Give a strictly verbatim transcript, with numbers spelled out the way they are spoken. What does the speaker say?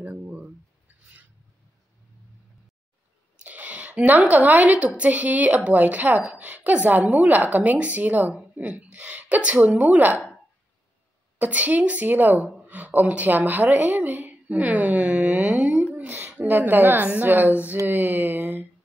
Nang ka ngai lutuk che hi a buaithlak, ka zan mu lah ka meng si lo, ka chhun mu lah ka chhing si lo, awm thiam a har em e. La type sual zui.